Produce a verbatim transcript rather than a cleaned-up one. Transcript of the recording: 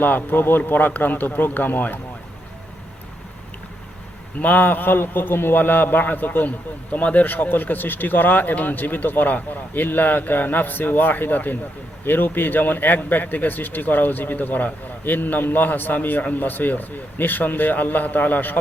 প্রবল পরাক্রান্ত প্রজ্ঞাময়। মা খলকুকুম ওয়ালা বা'থুকুম, তোমাদের সকলকে সৃষ্টি করা এবং জীবিত করা, ইল্লা কানাফসি ওয়াহিদাতিন, এরূপই যেমন এক ব্যক্তিকে সৃষ্টি করা ও জীবিত করা। ইন্নাল্লাহা সামিউন বাসীর, নিঃসন্দেহে আল্লাহ তাআলা।